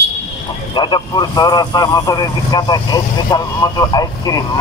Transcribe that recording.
যাদবপুর চৌরাস্তার মথুরের বিখ্যাত স্পেশাল মধু আইসক্রিম।